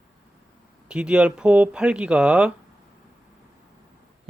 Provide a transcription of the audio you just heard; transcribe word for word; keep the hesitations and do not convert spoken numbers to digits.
디디알포 팔 기가.